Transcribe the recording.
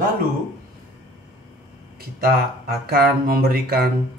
Lalu kita akan memberikan